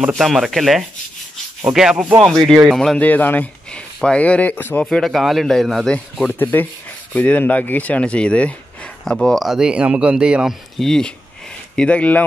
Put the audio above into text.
അമർത്താൻ മറക്കല്ലേ. ഓക്കെ, അപ്പോൾ പോവാം വീഡിയോ. നമ്മളെന്ത് ചെയ്താണ്, പഴയൊരു സോഫയുടെ കാലുണ്ടായിരുന്നു, അത് കൊടുത്തിട്ട് പുതിയത് ഉണ്ടാക്കിച്ചാണ് ചെയ്തത്. അപ്പോൾ അത് നമുക്ക് എന്ത് ചെയ്യണം, ഈ ഇതെല്ലാം.